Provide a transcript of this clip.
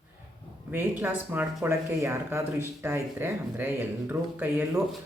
Weight loss ಮಾಡ್ಕೊಳ್ಳೋಕ್ಕೆ ಯಾರಿಗಾದ್ರೂ ಇಷ್ಟ ಇದ್ದರೆ, ಅಂದರೆ ಎಲ್ಲರೂ ಕೈಯಲ್ಲೂ.